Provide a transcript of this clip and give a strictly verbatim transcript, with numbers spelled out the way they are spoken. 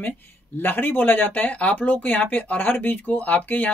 में लहरी बोला जाता है। आप लोग को यहाँ पे अरहर बीज को आपके यहाँ।